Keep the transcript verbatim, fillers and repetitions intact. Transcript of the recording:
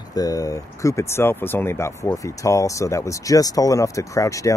The coop itself was only about four feet tall, so that was just tall enough to crouch down.